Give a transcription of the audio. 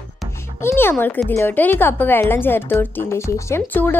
ഇനി നമ്മൾക്ക് ഇതിലോട്ട് ഒരു കപ്പ് വെള്ളം ചേർത്ത് കൊടുത്തതിന് ശേഷം ചൂട്